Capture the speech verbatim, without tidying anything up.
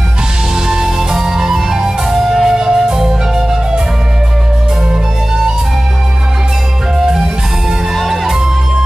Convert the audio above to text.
(no speech)